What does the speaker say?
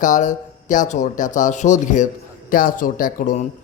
काळ त्या चोरट्याचा शोध घेत त्या चोरट्याकडून.